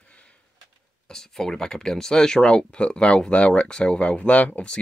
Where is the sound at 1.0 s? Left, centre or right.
Centre.